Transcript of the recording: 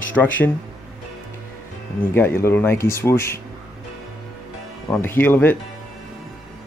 Construction. And you got your little Nike swoosh on the heel of it.